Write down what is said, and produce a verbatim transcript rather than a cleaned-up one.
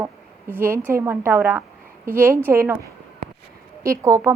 ఏం చేయమంటావురా, ఏం చేయను? ఈ కోపం.